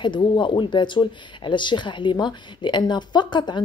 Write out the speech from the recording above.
هو والباتول على الشيخه حليمة، لأن فقط.